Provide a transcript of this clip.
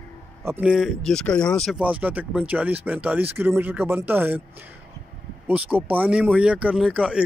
अपने जिसका यहाँ से फासला तकरीबन 40-45 किलोमीटर का बनता है, उसको पानी मुहैया करने का एक।